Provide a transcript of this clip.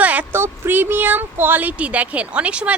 এত premium quality দেখেন, অনেক সময়।